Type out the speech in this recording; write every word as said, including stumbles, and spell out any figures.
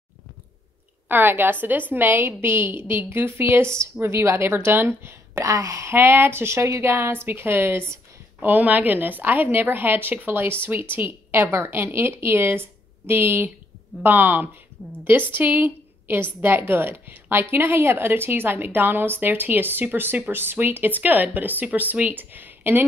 All right, guys, so this may be the goofiest review I've ever done, but I had to show you guys because, oh my goodness, I have never had Chick-fil-A sweet tea ever, and it is the bomb. This tea is that good. Like, you know how you have other teas like McDonald's? Their tea is super, super sweet. It's good, but it's super sweet. And then